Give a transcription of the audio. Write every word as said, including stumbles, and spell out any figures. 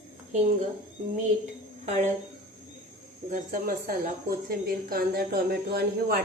हिंग, मीठ, हळद, घरचा मसाला, कोथिंबीर, कांदा, टोमॅटो आणि हे वाट.